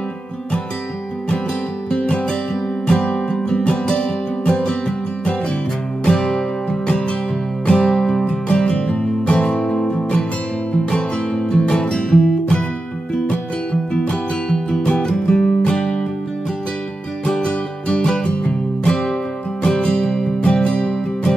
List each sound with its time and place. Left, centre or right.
1.9 s music: left
8.3 s music: left
13.9 s music: centre
14.7 s music: left
15.0 s music: centre
17.3 s music: left